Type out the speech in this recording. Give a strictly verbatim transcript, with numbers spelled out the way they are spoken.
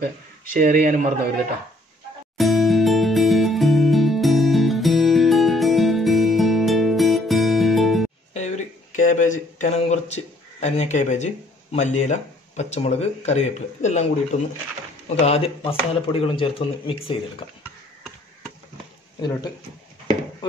Share ചെയ്യാനും മറന്നു പോകരുത് കേട്ടോ. ഒരു കാബേജ് കനം കുറച്ച് അരിഞ്ഞ കാബേജ്, മല്ലിയില, പച്ചമുളക്, കറിവേപ്പില ഇതെല്ലാം കൂടിയിട്ടൊന്ന് നമുക്ക് ആദ്യം മസാലപ്പൊടികളും ചേർത്തൊന്ന് മിക്സ് ചെയ്തെടുക്കാം. ഇതിലോട്ട്.